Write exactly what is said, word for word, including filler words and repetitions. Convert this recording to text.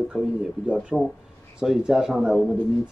口音也比较重，所以加上呢我们的民。